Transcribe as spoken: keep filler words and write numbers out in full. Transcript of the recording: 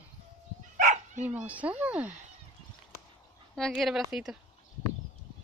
Mimosa. Aquí el bracito.